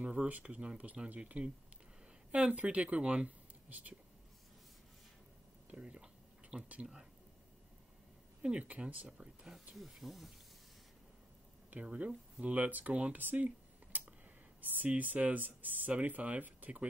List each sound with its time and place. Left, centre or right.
0.0 s speech: right
5.7 s speech: right
8.4 s speech: right
9.8 s speech: centre
11.7 s speech: right
13.9 s a sound: right
14.6 s speech: right